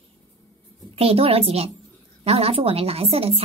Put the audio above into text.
可以多揉几遍，然后拿出我们蓝色的彩。